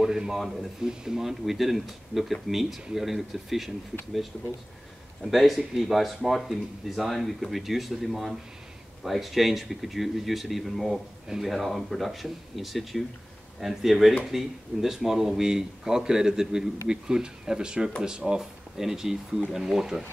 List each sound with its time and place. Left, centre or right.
0.0 s speech: centre
5.2 s speech: centre